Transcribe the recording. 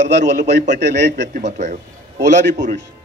सरदार वल्लभभाई पटेल हे एक व्यक्तिमत्व आहे, पोलादी पुरुष.